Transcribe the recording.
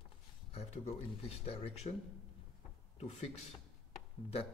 I have to go in this direction to fix that.